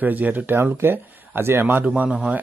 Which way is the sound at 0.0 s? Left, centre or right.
Right.